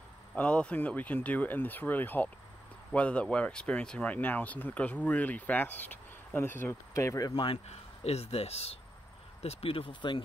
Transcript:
Another thing that we can do in this really hot weather that we're experiencing right now, something that goes really fast, and this is a favourite of mine, is this. This beautiful thing.